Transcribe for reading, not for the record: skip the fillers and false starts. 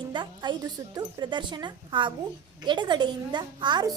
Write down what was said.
ಐದು ಸುತ್ತು ಪ್ರದಕ್ಷಿಣೆ ಹಾಗೂ ಎಡಗಡೆಯಿಂದ ಆರು.